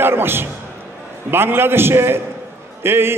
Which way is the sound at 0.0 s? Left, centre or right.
Right.